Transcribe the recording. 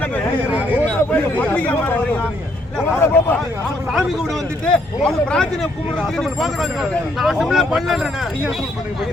பப்ளிக்கா மாறுறீங்க. அவங்க சாமி கும்பிட வந்துட்டு அவங்க பிரார்த்தனை கும்பிடுறதுக்கு நீ போகக்கூடாது. நான் அசம்பிளே பண்ணலன்றேன். நீங்க அசம்பிள் பண்ணுங்க.